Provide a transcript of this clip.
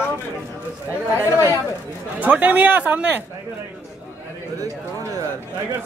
छोटे मियाँ सामने। अरे कौन है यार?